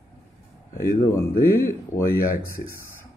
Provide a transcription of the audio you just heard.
இது வந்து Y axis.